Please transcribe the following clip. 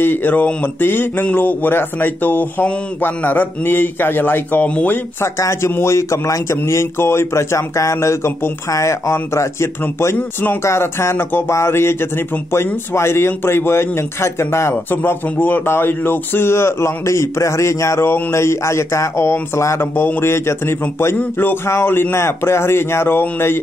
រងមន្ទីរ និងលោកវរៈសេនីយ៍ទោហុងវណ្ណរិទ្ធ នាយការិយាល័យក1 សហការជាមួយកម្លាំងជំនាញគយប្រចាំការនៅកំពង់ផែអន្តរជាតិភ្នំពេញ ស្នងការដ្ឋាននគរបាលរាជធានីភ្នំពេញ ស្វាយរៀង ព្រៃវែង និងខេត្តកណ្ដាល សម្របសម្រួលដោយលោកសឿឡុងឌី ព្រះរាជអាជ្ញារងនៃអយ្យការអមសាលាដំបងរាជធានីភ្នំពេញ លោកហៅលីណា ព្រះរាជអាជ្ញារងនៃ